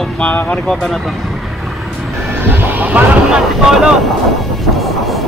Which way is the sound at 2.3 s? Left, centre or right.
Right.